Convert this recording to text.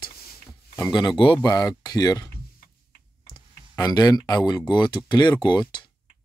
I'm gonna go back here and then I will go to Clearcode.